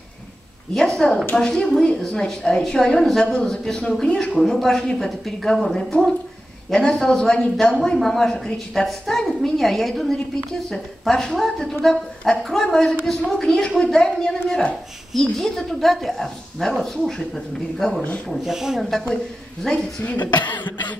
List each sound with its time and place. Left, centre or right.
0.7 s a woman's voice: centre
18.9 s a woman's voice: centre
20.0 s speech: left